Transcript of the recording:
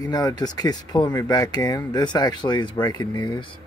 It just keeps pulling me back in. This actually is breaking news.